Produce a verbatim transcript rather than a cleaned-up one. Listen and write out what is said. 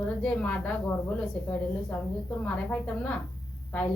যে মাটা গর্ভ লইছে, পেটে লইছে, আমি যদি তোর মারে পাইতাম না তাইলে।